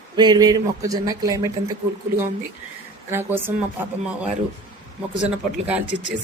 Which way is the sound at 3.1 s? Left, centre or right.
Centre.